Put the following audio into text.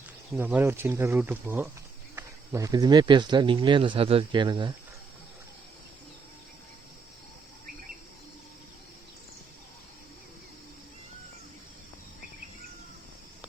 இந்த மாதிரி ஒரு சின்ன ரூட்டு போகும். நான் எதுவுமே பேசலை, நீங்களே அந்த சத்தத்தை கேளுங்க.